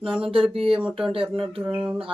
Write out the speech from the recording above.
ননদের বিয়ে মোটামুটি আপনার ধরুন।